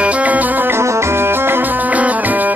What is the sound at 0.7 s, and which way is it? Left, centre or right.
Music, right.